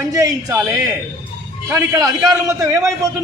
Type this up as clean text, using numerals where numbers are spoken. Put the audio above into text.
పనిచేయించాలి. కానీ ఇక్కడ అధికారులు మొత్తం ఏమైపోతున్నారు?